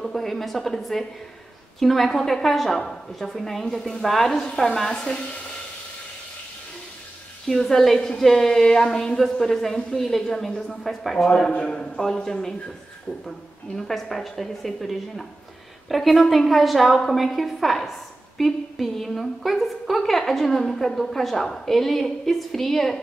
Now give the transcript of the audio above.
Correio, mas só para dizer que não é qualquer kajal. Eu já fui na Índia, tem vários de farmácia que usa leite de amêndoas, por exemplo, e leite de amêndoas não faz parte. Óleo de amêndoas. Óleo de amêndoas, desculpa. E não faz parte da receita original. Para quem não tem kajal, como é que faz? Pepino, coisas. Qual que é a dinâmica do kajal? Ele esfria.